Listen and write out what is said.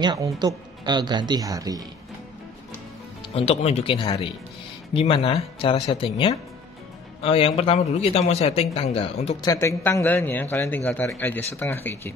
Untuk ganti hari, untuk nunjukin hari. Gimana cara settingnya? Yang pertama dulu kita mau setting tanggal. Untuk setting tanggalnya kalian tinggal tarik aja setengah kayak gini.